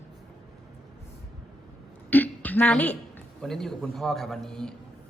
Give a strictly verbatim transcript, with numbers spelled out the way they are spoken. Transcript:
มาลิ วันนี้อยู่กับคุณพ่อครับวันนี้